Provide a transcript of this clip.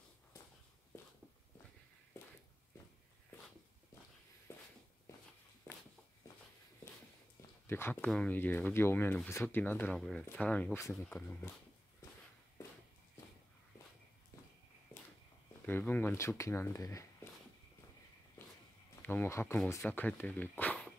근데 가끔 이게 여기 오면 무섭긴 하더라고요. 사람이 없으니까 너무. 넓은 건 좋긴 한데 너무 가끔 오싹할 때도 있고.